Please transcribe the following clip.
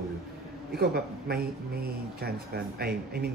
Ikaw ba, may chance ka, I mean,